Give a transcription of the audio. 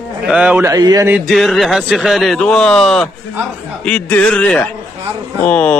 والعيان يديه الريح السي خالد، واه يديه الريح.